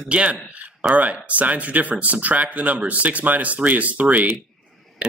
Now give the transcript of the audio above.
Again. All right, signs are different. Subtract the numbers. 6 minus 3 is 3, and